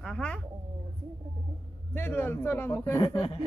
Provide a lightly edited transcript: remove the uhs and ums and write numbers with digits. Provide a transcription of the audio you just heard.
Ajá. O sí, creo que sí. Sí, son las mujeres.